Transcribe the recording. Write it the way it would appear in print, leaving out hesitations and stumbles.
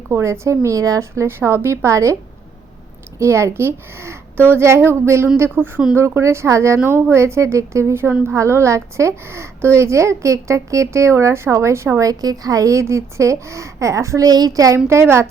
করেছে। মেয়েরা আসলে সবই পারে এই আর কি। তো যাই হোক, বেলুন দিয়ে খুব সুন্দর করে সাজানোও হয়েছে, দেখতে ভীষণ ভালো লাগছে। তো এই যে কেকটা কেটে ওরা সবাই সবাইকে খাইয়ে দিচ্ছে। আসলে এই টাইমটাই।